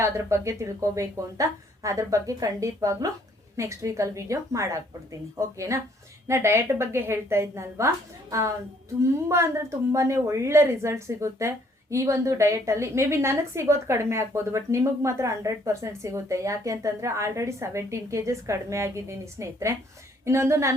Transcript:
ಅದ್ರ ಬಗ್ಗೆ ತಿಳ್ಕೊಬೇಕು ಅಂತ. ಅದ್ರ ಬಗ್ಗೆ ಖಂಡಿತವಾಗ್ಲೂ ನೆಕ್ಸ್ಟ್ ವೀಕಲ್ಲಿ ವಿಡಿಯೋ ಮಾಡಾಕ್ಬಿಡ್ತೀನಿ, ಓಕೆನಾ? ನಾ ಡಯಟ್ ಬಗ್ಗೆ ಹೇಳ್ತಾ ಇದ್ನಲ್ವಾ, ತುಂಬ ಅಂದರೆ ತುಂಬಾ ಒಳ್ಳೆ ರಿಸಲ್ಟ್ ಸಿಗುತ್ತೆ ಈ ಒಂದು ಡಯಟಲ್ಲಿ. ಮೇ ಬಿ ನನಗೆ ಸಿಗೋದು ಕಡಿಮೆ ಆಗ್ಬೋದು, ಬಟ್ ನಿಮಗೆ ಮಾತ್ರ 100% ಸಿಗುತ್ತೆ. ಯಾಕೆ ಅಂತಂದರೆ ಆಲ್ರೆಡಿ 17 kgs ಕಡಿಮೆ ಆಗಿದ್ದೀನಿ ಸ್ನೇಹಿತರೆ. ಇನ್ನೊಂದು ನಾನು.